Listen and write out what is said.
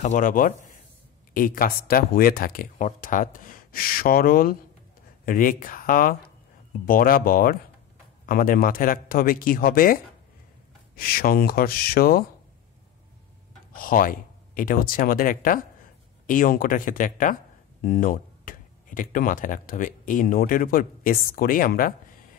বরাবর এই কাজটা হয়ে থাকে। অর্থাৎ সরল রেখা বরাবর আমাদের মাথায় রাখতে হবে কি হবে, সংঘর্ষ হয়। এটা হচ্ছে আমাদের একটা এই অঙ্কটার ক্ষেত্রে একটা নোট, এটা একটু মাথায় রাখতে হবে। এই নোটের উপর বেস করেই আমরা